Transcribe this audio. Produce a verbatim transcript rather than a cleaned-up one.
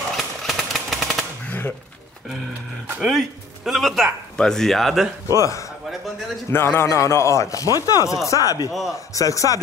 Ai, deixa eu levantar. Rapaziada. Ô. Agora é bandeira de Não, não, não, não. Ó, tá bom então, você que sabe. Ó. Você que sabe.